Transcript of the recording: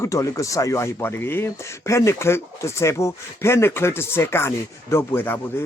ထီၣ်လၢကစၢ်ယွၤဟ့ၣ်ပှၤတဂ့ၤ. ဖဲနချၢတစဲးဖိ, ဖဲနချၢတစဲးကးန့ၣ် ဒီပုၢ်ဝဲၢ်သးဘိသ့ၣ်